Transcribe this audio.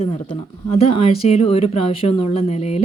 നിർത്തണം. അത് ആഴ്ചയിൽ ഒരു പ്രാവശ്യം എന്നുള്ള നിലയിൽ.